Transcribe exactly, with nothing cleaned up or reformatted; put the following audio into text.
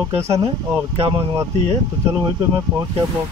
Location है और क्या मंगवाती है। तो चलो वहीं पे मैं पहुंच के आप लोग।